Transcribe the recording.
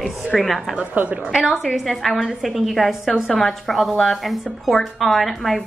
It's screaming outside, let's close the door. In all seriousness, I wanted to say thank you guys so, so much for all the love and support on my